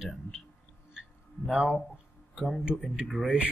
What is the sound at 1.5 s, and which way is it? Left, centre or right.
Speech, centre.